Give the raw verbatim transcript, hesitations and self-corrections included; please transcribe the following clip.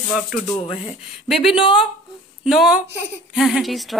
Work to do over here. Baby, no, no. She's trying.